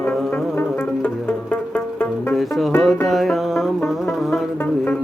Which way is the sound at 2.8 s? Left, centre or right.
Centre.